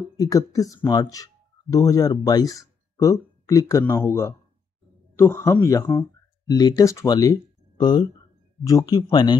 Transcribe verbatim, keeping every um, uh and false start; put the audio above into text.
इकतीस मार्च दो हज़ार बाईस पर क्लिक करना होगा। तो हम यहाँ लेटेस्ट वाले पर, जो कि फाइनेंशियल।